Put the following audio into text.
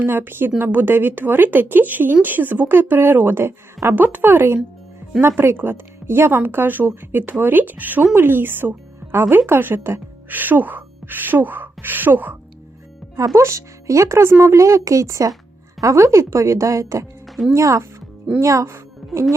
Необхідно буде відтворити ті чи інші звуки природи або тварин. Наприклад, я вам кажу: відтворіть шум лісу, а ви кажете шух, шух, шух. Або ж як розмовляє киця, а ви відповідаєте няв, няв, няв.